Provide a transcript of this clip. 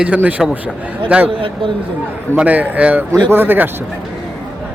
এই জন্যই সমস্যা। যাই হোক, একবারে নিজে। মানে উনি কোথা থেকে আসছেন?